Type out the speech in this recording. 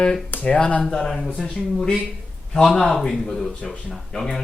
제한한다라는 것은 식물이 변화하고 있는 거죠. 그렇죠? 역시나 영향을.